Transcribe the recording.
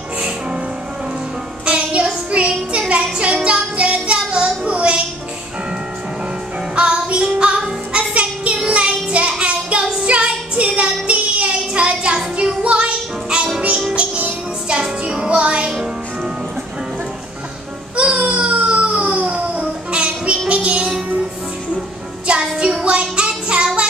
And you'll scream to fetch your doctor double quick. I'll be off a second later and go straight to the theater. Just you wait, Henry Higgins, just you wait. Ooh, Henry Higgins, just you wait and tell.